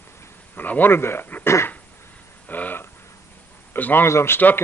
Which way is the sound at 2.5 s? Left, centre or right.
Left.